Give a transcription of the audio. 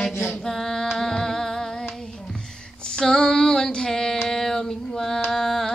Goodbye. Someone tell me why.